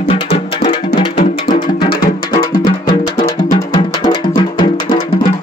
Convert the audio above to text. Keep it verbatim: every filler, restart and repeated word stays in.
(no speech)